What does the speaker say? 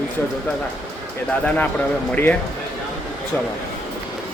ભવિષ્ય જોતા હતા એ દાદાને આપણે હવે મળીએ. ચલો.